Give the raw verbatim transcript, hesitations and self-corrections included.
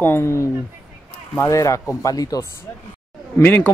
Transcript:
Con madera, con palitos. Miren cómo